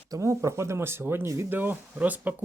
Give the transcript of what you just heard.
Тому проходимо сьогодні відео розпаковку.